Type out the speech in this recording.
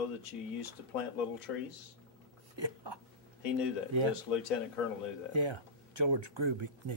That you used to plant little trees? Yeah. He knew that. Yeah. This lieutenant colonel knew that. Yeah, George Grubic knew.